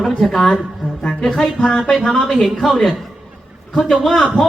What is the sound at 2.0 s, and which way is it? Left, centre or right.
Speech, centre.